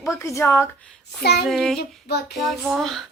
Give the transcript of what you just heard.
Bakacak. Sen Kuzey. gidip bakarsın. Eyvah.